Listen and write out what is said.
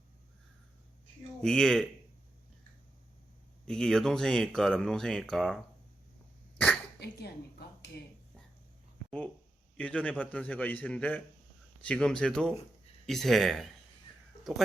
귀여워. 이게 여동생일까 남동생일까? 애기 아닐까? 걔. 어, 예전에 봤던 새가 이 새인데 지금 새도 이 새. 똑같.